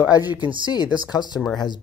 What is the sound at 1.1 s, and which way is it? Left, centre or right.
Speech, centre.